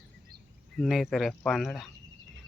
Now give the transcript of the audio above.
નહીંતર પાંદડા.